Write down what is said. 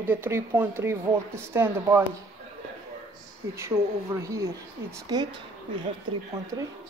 The 3.3 volt standby, it show over here. It's good. We have 3.3.